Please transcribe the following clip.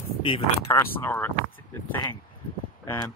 Even a person or a thing.